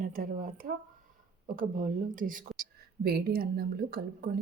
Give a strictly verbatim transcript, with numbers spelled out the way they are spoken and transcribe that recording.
తర్వాత ఒక బౌల్లో తీసుకు వేడి అన్నంలో కలుపుకొని.